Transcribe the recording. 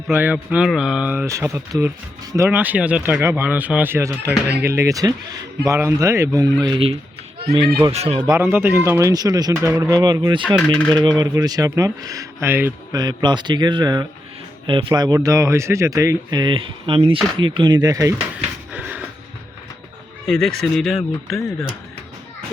প্রায় আপনার 77, ধরেন 80,000 টাকা ভাড়া সহ 80,000 টাকার অ্যাঙ্গেল লেগেছে বারান্দা এবং এই মেইন ঘর সহ। বারান্দাতে কিন্তু আমরা ইনসুলেশন পেপার ব্যবহার করেছি, আর মেইন ঘরে ব্যবহার করেছি আপনার এই প্লাস্টিকের ফ্লাইবোর্ড দেওয়া হয়েছে, যাতে আমি নিচে থেকে একটুখানি দেখাই। এই দেখছেন এটা বোর্ডটা, এটা।